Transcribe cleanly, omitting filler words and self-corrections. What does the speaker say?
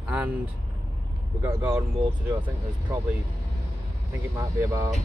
And we've got a garden wall to do. I think there's probably, I think it might be about